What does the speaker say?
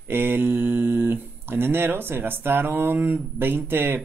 En enero se gastaron 20.